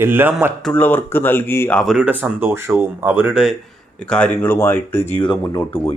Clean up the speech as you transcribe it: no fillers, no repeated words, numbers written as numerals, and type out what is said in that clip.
എല്ലാം മറ്റുള്ളവർക്ക് നൽകി അവരുടെ സന്തോഷവും അവരുടെ കാര്യങ്ങളുമായിട്ട് ജീവിതം മുന്നോട്ട് പോയി.